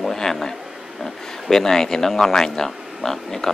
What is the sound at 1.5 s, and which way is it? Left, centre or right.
Speech, centre.